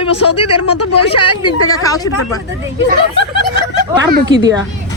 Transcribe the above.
সৌদিদের মতো বসে একদিক থেকে খাওয়া শুরু করবা। পারবো কি দিয়া?